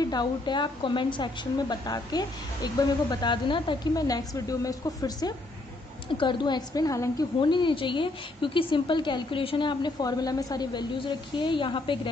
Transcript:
Doubt है आप comment section में बता के एक बार मेरे को बता देना, ताकि मैं नेक्स्ट वीडियो में इसको फिर से कर दूं एक्सप्लेन। हालांकि होनी नहीं चाहिए क्योंकि सिंपल कैलकुलेशन है, आपने फॉर्मूला में सारी वैल्यूज़ रखी है, यहाँ पे।